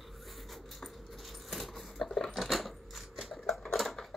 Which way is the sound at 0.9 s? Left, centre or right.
Centre.